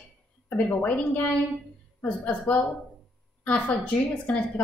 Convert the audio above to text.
A bit of a waiting game as well. And I feel like June is going to pick up.